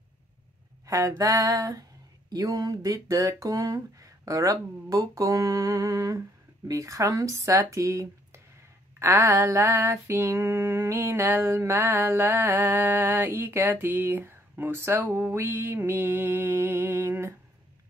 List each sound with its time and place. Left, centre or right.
0.8 s a sound: right
6.7 s speech: right
9.0 s female singing: right